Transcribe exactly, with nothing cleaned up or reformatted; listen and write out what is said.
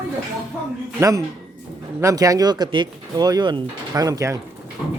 น้ำน้ำแข็งอยู่กระติกโอ้ยอยู่อั่นถังน้ำแข็ง